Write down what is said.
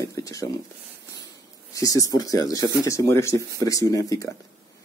Trece așa mult. Și se sforțează și atunci se mărește presiunea în ficat.